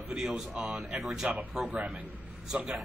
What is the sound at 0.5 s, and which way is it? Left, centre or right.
Speech, right.